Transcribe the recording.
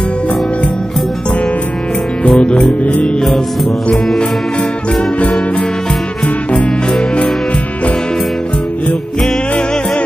Tudo em minhas mãos. Eu quero.